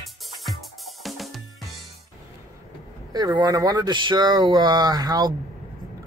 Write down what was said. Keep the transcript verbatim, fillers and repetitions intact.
Hey everyone, I wanted to show uh, how